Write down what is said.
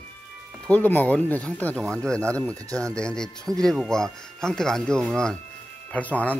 돌도 막 어린데 상태가 좀 안 좋아요. 나름은 괜찮은데, 근데 손질해보고 상태가 안 좋으면 발송 안 한다.